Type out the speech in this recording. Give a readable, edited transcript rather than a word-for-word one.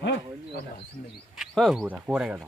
হ্যাঁ, হুরা করে গেল।